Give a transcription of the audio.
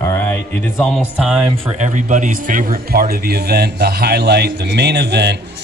All right, it is almost time for everybody's favorite part of the event, the highlight, the main event.